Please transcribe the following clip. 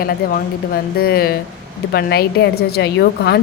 எல்லாத்தையும் வாங்கிட்டு வந்து இது பண்ண நைட்டே அடித்து வச்சேன். ஐயோ.